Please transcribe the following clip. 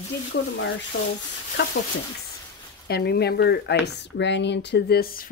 Did go to Marshall's, couple things. And remember, I ran into this.